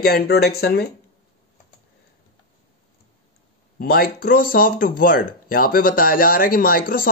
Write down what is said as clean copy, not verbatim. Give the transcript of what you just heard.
क्या इंट्रोडक्शन में Microsoft word, यहाँ पे बताया जा रहा है कि माइक्रोसॉफ्ट।